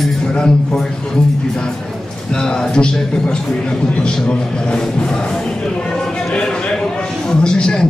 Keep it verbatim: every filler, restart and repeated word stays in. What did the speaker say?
Verranno poi forniti da, da Giuseppe Pasquina, a cui passerò la parola più tardi. Non si sente?